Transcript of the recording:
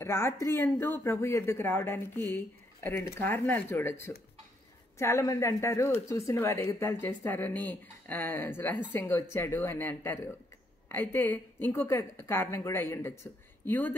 రాత్రి యందు ప్రభు యొద్దకు రావడానికి రెండు కారణాలు చూడొచ్చు. చాలామంది అంటారు చూసిన వారు ఎగతాళి చేస్తారని రహస్యంగా వచ్చాడు అని అంటారు. అయితే ఇంకొక కారణం కూడా అయి ఉండొచ్చు. యూదులు.